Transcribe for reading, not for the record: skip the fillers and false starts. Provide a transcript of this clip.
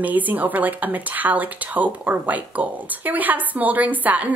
Amazing over like a metallic taupe or white gold. Here we have Smoldering Satin.